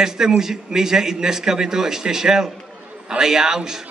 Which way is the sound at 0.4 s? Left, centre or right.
Centre.